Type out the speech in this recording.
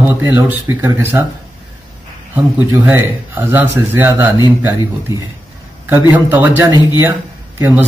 होते हैं loud speaker के साथ, हमको जो है अजान से ज्यादा नींद प्यारी होती है। कभी हम तवज्जो नहीं किया कि।